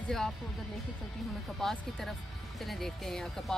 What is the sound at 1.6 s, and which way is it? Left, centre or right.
Speech, centre.